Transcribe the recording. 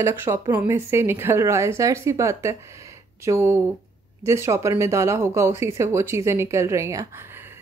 अलग शॉपरों में से निकल रहा है। ज़ाहिर सी बात है, जो जिस शॉपर में डाला होगा उसी से वो चीज़ें निकल रही हैं।